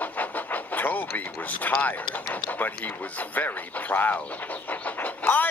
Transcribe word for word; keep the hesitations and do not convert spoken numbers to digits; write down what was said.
Toby was tired, but he was very proud. I